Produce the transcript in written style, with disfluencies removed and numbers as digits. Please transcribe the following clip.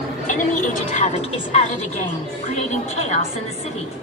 Enemy Agent Havoc is at it again, creating chaos in the city.